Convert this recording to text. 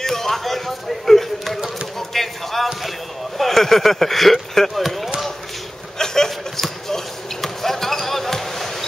個鏡頭啱啱喺你嗰度啊！打打打！